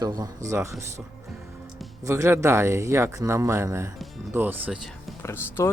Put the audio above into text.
Цього захисту. Виглядає, як на мене, досить пристойно.